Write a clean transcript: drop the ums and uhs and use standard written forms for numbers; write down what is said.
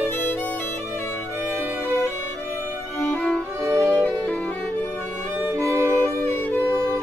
(no speech)